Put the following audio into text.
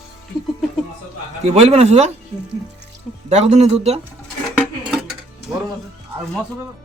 কি বলবে না সুধা? দেখো দিন দুধটা গরম আছে আর মশলা।